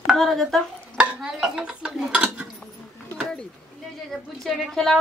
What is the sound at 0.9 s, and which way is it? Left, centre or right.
A child's voice, centre.